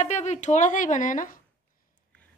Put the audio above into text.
अभी अभी थोड़ा सा ही बना है ना।